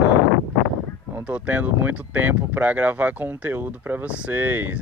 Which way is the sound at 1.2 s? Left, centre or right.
Centre.